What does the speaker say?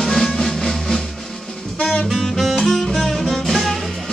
(no speech)